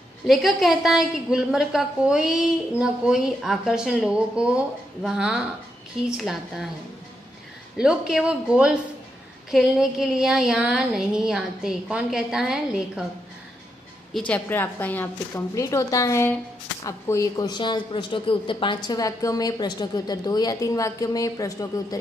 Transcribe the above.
लेखक कहता है कि गुलमर्ग का कोई न कोई आकर्षण लोगों को वहाँ खींच लाता है। लोग केवल गोल्फ खेलने के लिए यहाँ नहीं आते। कौन कहता है? लेखक। ये चैप्टर आपका यहाँ पे कंप्लीट होता है। आपको ये क्वेश्चन, प्रश्नों के उत्तर 5-6 वाक्यों में, प्रश्नों के उत्तर 2 या 3 वाक्यों में, प्रश्नों के उत्तर।